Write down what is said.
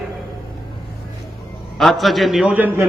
आजचं जे नियोजन केलं.